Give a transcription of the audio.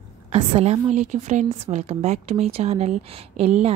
അസ്സലാമു അലൈക്കും friends, welcome back to my channel.